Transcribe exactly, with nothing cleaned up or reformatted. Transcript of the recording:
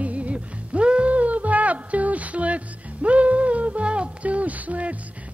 Move up to Schlitz, move up to Schlitz.